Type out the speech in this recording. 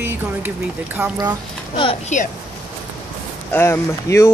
You gonna give me the camera? Here. You.